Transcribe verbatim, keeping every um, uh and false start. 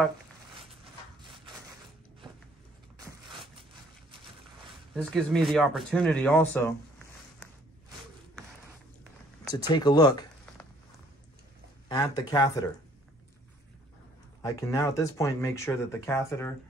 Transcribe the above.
This gives me the opportunity also to take a look at the catheter. I can now at this point make sure that the catheter